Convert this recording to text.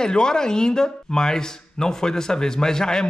Melhor ainda, mas não foi dessa vez. Mas já é